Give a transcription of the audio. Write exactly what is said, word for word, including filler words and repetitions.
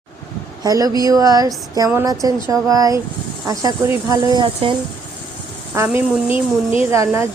Hello viewers, কেমন আছেন সবাই? আশা করি ভালোই আছেন। আমি মুন্নি, মুন্নির রান্নার।